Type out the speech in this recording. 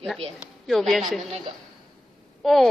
右边。右边是那个。哦。